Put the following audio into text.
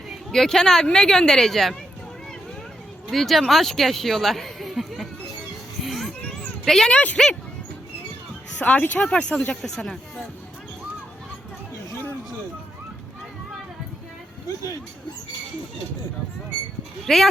Gökhan abime göndereceğim. Diyeceğim aşk yaşıyorlar. Reyyan yavaş Reyyan. Abi çarpar salıncakta sana. Düşürürsün. Reyyan.